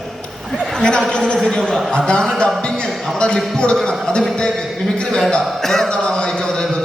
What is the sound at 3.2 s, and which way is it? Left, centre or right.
Speech, left.